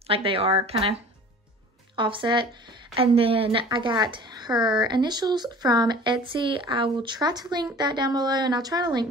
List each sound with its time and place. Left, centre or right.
0.0 s speech: right
2.0 s a woman's voice: right